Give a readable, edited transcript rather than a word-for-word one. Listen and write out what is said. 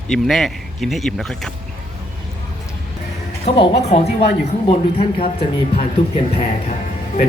อิ่มแน่ กินให้อิ่มแล้วค่อยกลับ เขาบอกว่าของที่วางอยู่ข้างบนทุกท่านครับ จะมีพานธูปเทียนแพครับเป็น